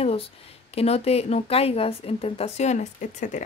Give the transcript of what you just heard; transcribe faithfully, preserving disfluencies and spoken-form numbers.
Que no te no caigas en tentaciones, etcétera.